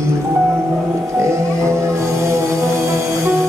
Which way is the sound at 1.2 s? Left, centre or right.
Right.